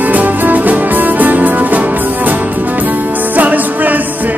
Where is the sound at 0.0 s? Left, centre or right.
Right.